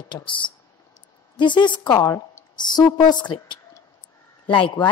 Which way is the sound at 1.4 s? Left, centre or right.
Left.